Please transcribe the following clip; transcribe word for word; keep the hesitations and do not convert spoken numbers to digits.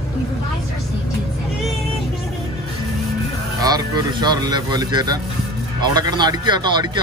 We've revised our safety and sanitary measures. ആർക്കും ഒരു ഉഷാറില്ലേ പോലീസേട്ടൻ അവിടെ കിടന്ന് അടിക്കുക കേട്ടോ, അടിക്കുക.